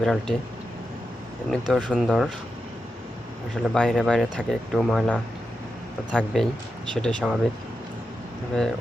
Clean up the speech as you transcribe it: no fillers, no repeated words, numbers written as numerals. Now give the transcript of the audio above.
বিড়ালটি এমনিতেও সুন্দর। আসলে বাইরে বাইরে থাকে, একটু ময়লা তো থাকবেই, সেটাই স্বাভাবিক। তবে।